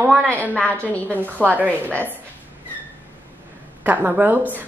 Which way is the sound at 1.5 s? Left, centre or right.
Right.